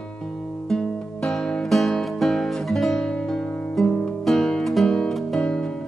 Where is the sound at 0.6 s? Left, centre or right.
Centre.